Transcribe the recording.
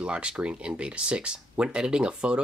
Lock screen in Beta 6. When editing a photo,